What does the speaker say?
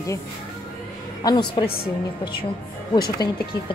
А ну спроси у них почем. Ой, что-то они такие.